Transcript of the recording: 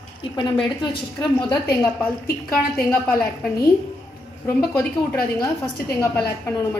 இப்போ நம்ம எடுத்து வச்சிருக்கிற மொதல் தேங்காய் பால், திக்கான தேங்காய் பால் ஆட் பண்ணி ரொம்ப கொதிக்க விட்றாதீங்க. ஃபஸ்ட்டு தேங்காய் பால் ஆட் பண்ணணும்.